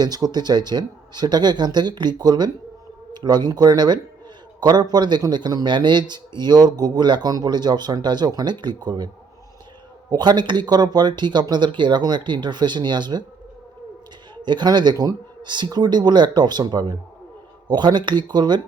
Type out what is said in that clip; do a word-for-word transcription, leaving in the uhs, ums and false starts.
Change করতে চাইছেন সেটাকে এখান থেকে ক্লিক করবেন, লগ ইন করে নেবেন। করার পরে দেখুন, এখানে manage your Google account বলে যে অপশানটা আছে, ওখানে ক্লিক করবেন। ওখানে ক্লিক করার পরে ঠিক আপনাদেরকে এরকম একটি ইন্টারফেসে নিয়ে আসবে। এখানে দেখুন, সিকিউরিটি বলে একটা অপশান পাবেন, ওখানে ক্লিক করবেন।